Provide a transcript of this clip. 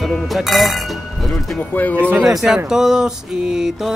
Salud, muchachos. El último juego. Bienvenidos sean todos y todas.